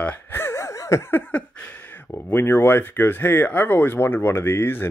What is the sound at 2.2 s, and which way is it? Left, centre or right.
Speech, left.